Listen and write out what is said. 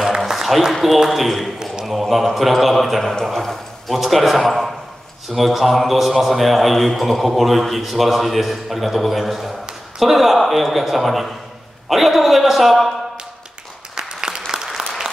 最高という、こうなんだプラカードみたいなのと、お疲れ様。すごい感動しますね。ああいうこの心意気、素晴らしいです。ありがとうございました。それでは、お客様にありがとうございました。